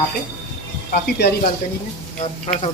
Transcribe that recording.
यहाँ पे काफ़ी प्यारी बालकनी है और थोड़ा सा।